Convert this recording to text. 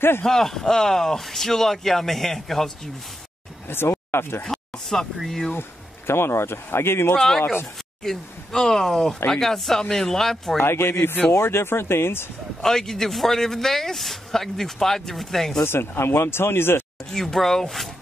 Okay. Oh, you're lucky I'm in handcuffs, you. It's over after. Sucker, you. Come on, Roger. I gave you multiple options. Oh, I got something in line for you. I gave you 4 different things. Oh, you can do 4 different things? I can do 5 different things. Listen, what I'm telling you is this. You, bro.